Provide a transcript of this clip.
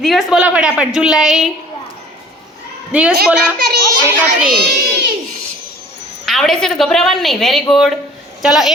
દિવસ બોલો ફટાફટ. જુલાઈ. દિવસ બોલો. 31. આવડે છે તો ગભરાવાનું નહીં. Very good. ચલો.